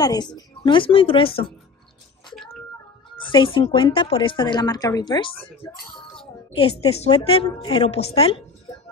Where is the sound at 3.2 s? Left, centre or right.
Centre.